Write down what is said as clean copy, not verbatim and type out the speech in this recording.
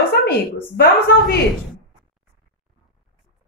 Amigos. Vamos ao vídeo!